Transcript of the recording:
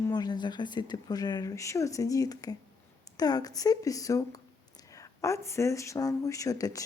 Можна загасити пожежу. Що це, дітки? Так, це пісок. А це з шлангу що тече?